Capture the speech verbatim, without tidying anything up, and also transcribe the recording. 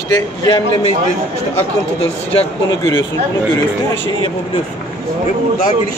İşte yemlemedir, işte akıntıdır, sıcaklığını görüyorsun, bunu görüyorsun, her şeyi yapabiliyorsun. Ve bunu daha geliş.